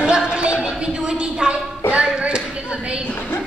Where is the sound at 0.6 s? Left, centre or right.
Right.